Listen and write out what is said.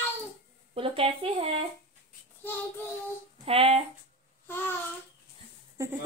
बोलो कैसे है? है।